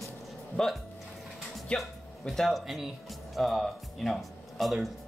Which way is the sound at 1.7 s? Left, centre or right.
Centre.